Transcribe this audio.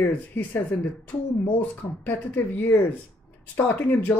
He says in the two most competitive years, starting in July.